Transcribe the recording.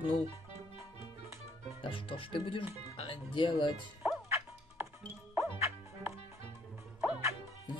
Да что ж ты будешь делать?